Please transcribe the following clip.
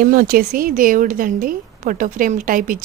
వచ్చేసి దేవుడిదండి, photo frame type.